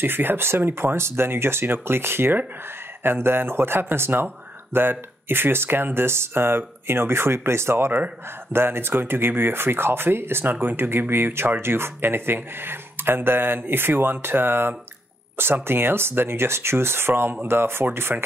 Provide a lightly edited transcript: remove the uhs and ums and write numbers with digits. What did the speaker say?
If you have 70 points, then you just click here, and then what happens now that if you scan this before you place the order, then it's going to give you a free coffee. It's not going to charge you anything. And then if you want something else, then you just choose from the four different.